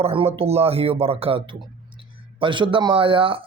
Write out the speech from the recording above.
വറഹ്മത്തുള്ളാഹി വബറകാതുഹു. പരിശുദ്ധമായ